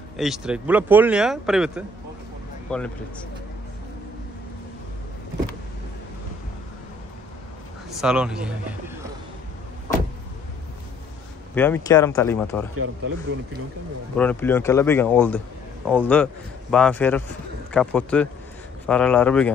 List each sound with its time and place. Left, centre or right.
0.2 s speech: centre
7.9 s speech: centre
11.5 s speech: centre
12.7 s speech: right
14.1 s speech: centre